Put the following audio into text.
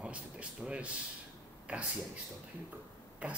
Este texto es casi aristotélico.